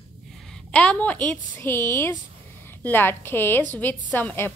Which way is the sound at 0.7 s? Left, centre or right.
Centre.